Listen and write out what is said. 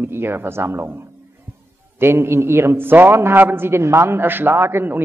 Mit ihrer Versammlung. Denn in ihrem Zorn haben sie den Mann erschlagen und